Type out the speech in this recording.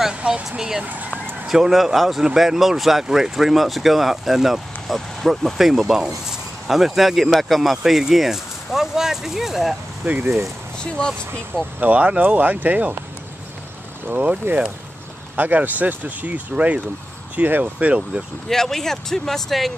Holds me in. Sure enough, I was in a bad motorcycle wreck 3 months ago, and I broke my femur bone. I'm just now getting back on my feet again. Well, I'm glad to hear that. Look at that. She loves people. Oh, I know. I can tell. Lord, yeah. I got a sister. She used to raise them. She'd have a fit over this one. Yeah, we have two Mustang.